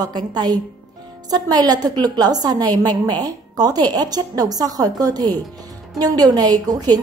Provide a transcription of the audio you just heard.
Vào cánh tay. Rất may là thực lực lão già này mạnh mẽ, có thể ép chất độc ra khỏi cơ thể, nhưng điều này cũng khiến